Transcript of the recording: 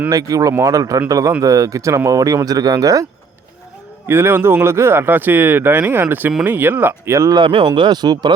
இன்னைக்கு உள்ள மாடல் ட்ரெண்டில் தான் இந்த கிச்சனை வடிவமைச்சிருக்காங்க. இதிலே வந்து உங்களுக்கு attach dining and chimney எல்லாமே அவங்க சூப்பராக.